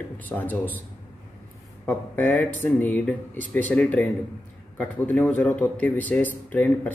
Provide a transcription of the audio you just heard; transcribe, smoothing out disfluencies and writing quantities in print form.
उत्साह, जोश। Puppets need specially trained, कठपुतलियों को जरूरत होती है विशेष ट्रेंड।